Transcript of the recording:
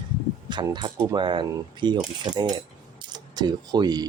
ขันธกุมารพี่ของพิฆเนศ ถือขลุ่ย